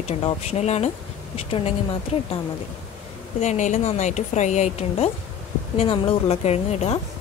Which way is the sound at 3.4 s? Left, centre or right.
Left.